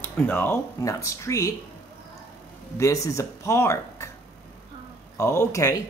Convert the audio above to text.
No, not street. This is a park. Okay.